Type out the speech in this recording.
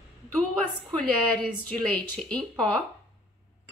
2 colheres de leite em pó.